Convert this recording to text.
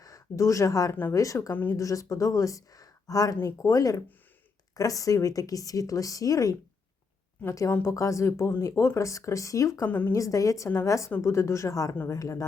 Дуже гарна вишивка, мені дуже сподобалось, гарний колір, красивий такий світло-сірий. От я вам показую повний образ з кросівками. Мені здається, на весну буде дуже гарно виглядати.